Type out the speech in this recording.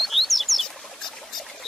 (no speech)